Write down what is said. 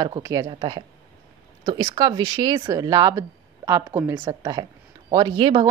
को किया जाता है, तो इसका विशेष लाभ आपको मिल सकता है। और ये भगवान।